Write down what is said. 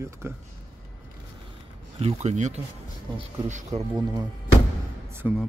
Ветка. Люка нету, потому что крыша карбоновая. Цена.